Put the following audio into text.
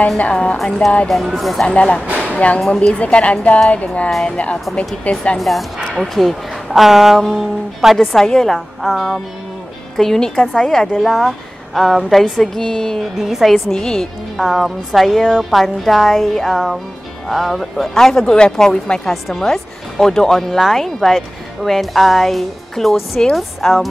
Anda dan bisnes anda lah yang membezakan anda dengan competitors anda. Okey, pada saya lah, keunikan saya adalah dari segi diri saya sendiri. Saya pandai, I have a good rapport with my customers, although online, but when I close sales,